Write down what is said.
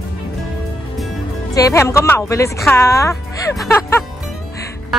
เจ๊แพมก็เหมาไปเลยสิคะ